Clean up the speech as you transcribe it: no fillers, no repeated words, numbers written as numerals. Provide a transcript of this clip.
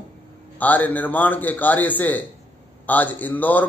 आर्य निर्माण के कार्य से आज इंदौर।